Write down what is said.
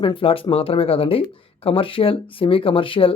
Flats మాత్రమే కాదండి, commercial, semi commercial.